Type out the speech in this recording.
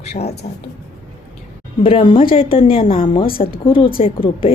जातो. ब्रह्मचैतन्य नाम सद्गुरूचे कृपे.